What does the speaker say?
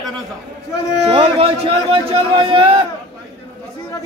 चल भाई, चल भाई, चल भाई।